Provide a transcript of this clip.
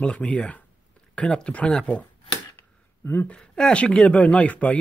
Look from here. Cutting up the pineapple. She can get a better knife, but you